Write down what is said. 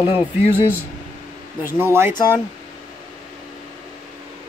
Little fuses. There's no lights on.